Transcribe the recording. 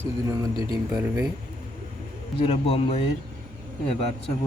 কিছুদিনের মধ্যে ডিম পারবে। জোড়া বোম্বাইয়ের বাচ্চা।